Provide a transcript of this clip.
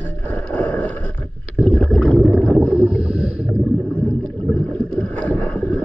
(no speech)